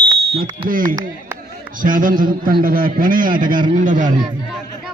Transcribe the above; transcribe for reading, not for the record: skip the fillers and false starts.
ಮತ್ತೆ ಶಾಬನ್ ತಂಡದ ಕೊನೆಯ ಆಟಗಾರನಿಂದ ದಾಳಿ.